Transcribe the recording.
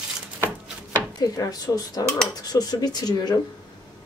Tekrar sostan artık sosu bitiriyorum.